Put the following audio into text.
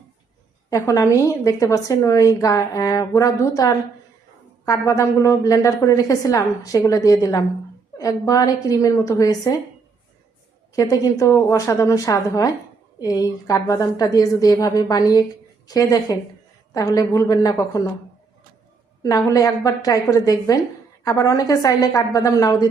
এখন আমি দেখতে পাচ্ছেন ওই গুঁড়া দুধ আর কাঠবাদামগুলো ব্লেন্ডার করে রেখেছিলাম, সেগুলো দিয়ে দিলাম। একবারে ক্রিমের মতো হয়েছে, খেতে কিন্তু অসাধারণ স্বাদ হয়। এই কাঠবাদামটা দিয়ে যদি এভাবে বানিয়ে খেয়ে দেখেন তাহলে ভুলবেন না কখনো। না হলে একবার ট্রাই করে দেখবেন। আবার অনেকে চাইলে কাঠবাদাম নাও দিতে।